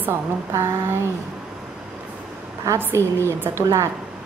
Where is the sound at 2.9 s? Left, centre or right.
Right.